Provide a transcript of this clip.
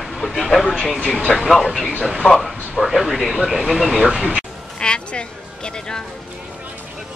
With the ever-changing technologies and products for everyday living in the near future. I have to get it off.